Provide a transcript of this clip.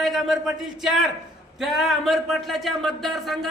अमर पाटील 4. त्या अमर पाटलाच्या मतदारसंघात.